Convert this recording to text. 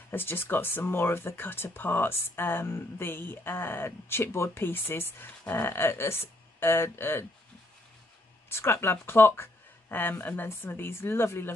Has just got some more of the cutter parts, the chipboard pieces, a Scraplab clock, and then some of these lovely, lovely